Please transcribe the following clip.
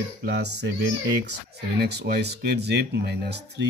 Plus 7x 7x y square z minus 3।